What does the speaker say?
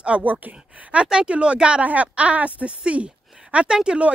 Are working. I thank you, Lord God, I have eyes to see. I thank you, Lord.